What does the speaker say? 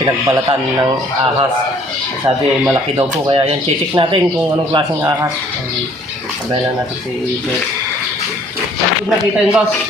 Pinagbalatan ng ahas. Sabi malaki daw po, kaya yan, check natin kung anong klaseng ahas. Sabihin lang natin si Sir. Saan nakita yun, boss?